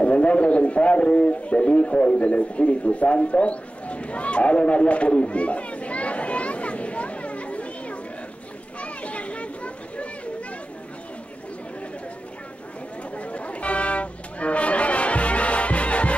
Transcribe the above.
En el nombre del Padre, del Hijo y del Espíritu Santo. Ave María Purísima.